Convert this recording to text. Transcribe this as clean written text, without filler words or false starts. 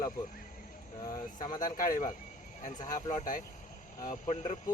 सोलापूर, समाधान काळेबाग यांचा हा प्लॉट आहे. पंढरपूर.